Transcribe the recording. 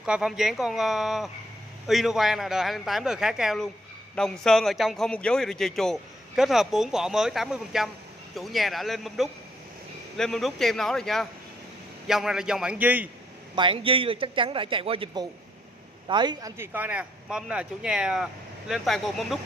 Coi phong dáng con Innova nè, đời 208 đời khá cao luôn. Đồng sơn ở trong không một dấu hiệu trì trụ. Kết hợp 4 vỏ mới 80%. Chủ nhà đã lên mâm đúc. Lên mâm đúc cho em nó rồi nha. Dòng này là dòng bản Di. Bản Di là chắc chắn đã chạy qua dịch vụ. Đấy, anh chị coi nè, mâm nè, chủ nhà lên toàn bộ mâm đúc.